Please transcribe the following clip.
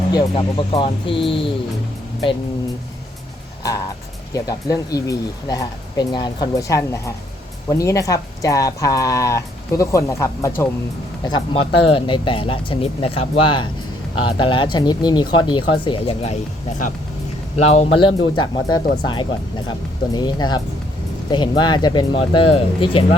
เกี่ยวกับอุปกรณ์ที่ เป็น เกี่ยวกับเรื่อง EV นะฮะเป็นงาน conversion นะฮะ วันนี้นะครับจะพาทุกๆคนนะครับมาชมนะครับมอเตอร์ในแต่ละชนิดนะครับว่าแต่ละชนิดนี่มีข้อดีข้อเสียอย่างไรนะครับ เรามาเริ่มดูจากมอเตอร์ตัวซ้ายก่อนนะครับ ตัวนี้นะครับ จะเห็นว่าจะเป็นมอเตอร์ที่เขียนว่า